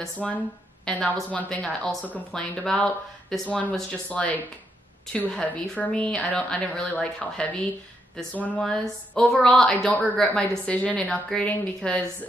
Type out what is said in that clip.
This one, and that was one thing I also complained about. This one was just like too heavy for me. I didn't really like how heavy this one was. Overall, I don't regret my decision in upgrading because